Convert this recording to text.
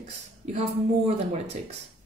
You have more than what it takes.